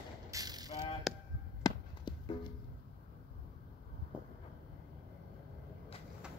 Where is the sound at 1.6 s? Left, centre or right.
Centre.